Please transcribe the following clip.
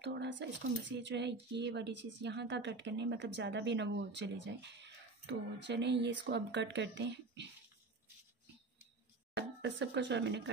थोड़ा सा इसको मज़ीद जो है ये वाली चीज़ यहाँ तक कट करनी है, मतलब ज़्यादा भी ना वो चले जाए। तो चलें ये इसको अब कट करते हैं। सबका जो है मैंने।